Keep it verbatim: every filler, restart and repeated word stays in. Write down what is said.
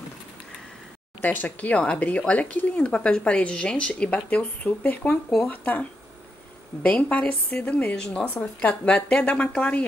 Teste aqui, ó, abri, olha que lindo o papel de parede, gente, e bateu super com a cor, tá? Bem parecido mesmo. Nossa, vai ficar, vai até dar uma clareada.